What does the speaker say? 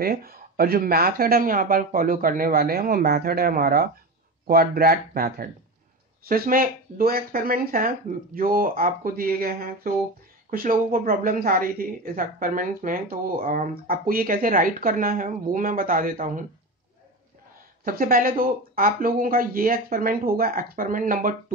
और जो मेथड हम यहाँ पर फॉलो करने वाले हैं वो मेथड है हमारा क्वाड्रेट मेथड। सो इसमें दो एक्सपेरिमेंट्स हैं जो आपको दिए गए हैं। सो कुछ लोगों को प्रॉब्लम्स आ रही थी इस एक्सपेरिमेंट्स में, तो आपको ये कैसे राइट करना है वो मैं बता देता हूँ। सबसे पहले तो आप लोगों का ये एक्सपेरिमेंट होगा एक्सपेरिमेंट नंबर 2।